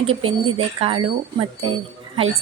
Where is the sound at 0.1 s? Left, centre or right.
Right.